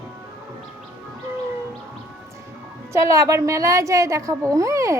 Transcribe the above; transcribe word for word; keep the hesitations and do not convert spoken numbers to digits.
চলো আবার মেলায় যায় দেখাবো। হ্যাঁ।